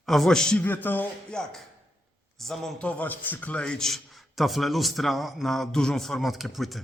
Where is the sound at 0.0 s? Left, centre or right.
Centre.